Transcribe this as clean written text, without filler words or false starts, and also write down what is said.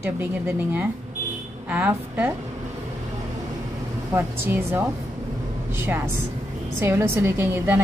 அப்படிங்கிறது என்னங்க? After purchase of shares. So எவ்வளோ சொல்லியிருக்கீங்க? இதுதானே.